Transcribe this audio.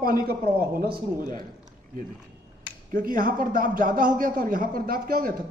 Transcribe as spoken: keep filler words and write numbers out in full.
पानी का प्रवाह होना शुरू हो जाएगा। ये देखिए, क्योंकि यहाँ पर दाब ज्यादा हो गया था और यहाँ पर दाब क्या हो गया था?